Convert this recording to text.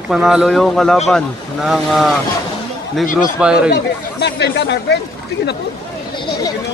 Panalo yung kalaban ng Negros Pirates. Marvin ka, Marvin. Sige na po.